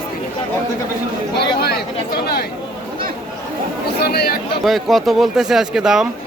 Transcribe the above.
ভাই কত বলতেছে আজকে দাম?